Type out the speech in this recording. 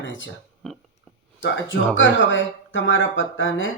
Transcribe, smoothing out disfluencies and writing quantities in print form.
છે. તો આ જોકર હવે તમારા પત્તાને.